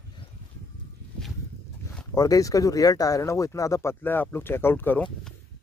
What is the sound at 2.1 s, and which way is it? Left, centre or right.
Speech, left.